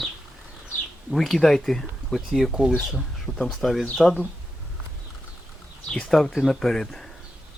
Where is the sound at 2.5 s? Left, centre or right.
Centre.